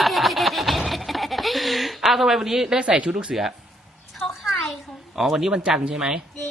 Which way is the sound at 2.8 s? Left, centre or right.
Right.